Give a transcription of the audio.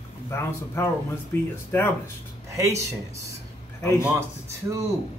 Balance of power must be established. Patience amongst the two.